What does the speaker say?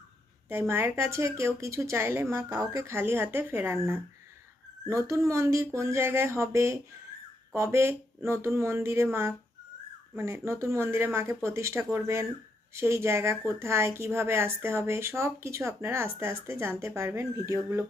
তাই মায়ের কাছে কেউ কিছু চাইলে মা কাউকে খালি হাতে ফেরান না। নতুন মন্দির কোন জায়গায় হবে, কবে নতুন মন্দিরে মা মানে নতুন মন্দিরে মাকে প্রতিষ্ঠা করবেন, সেই জায়গা কোথায়, কিভাবে আসতে হবে, সব কিছু আপনারা আস্তে আস্তে জানতে পারবেন ভিডিওগুলো।